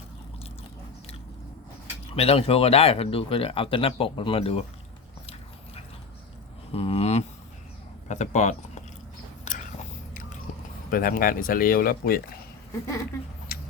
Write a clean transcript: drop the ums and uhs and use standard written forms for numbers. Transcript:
ไม่ต้องโชว์ก็ได้เขาดูก็ได้เอาแต่หน้าปกมันมาดู พาสปอร์ต ไปทำงานอิสราเอลแล้วปุ้ย